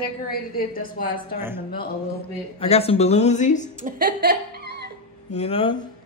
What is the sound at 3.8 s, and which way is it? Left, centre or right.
Speech, right.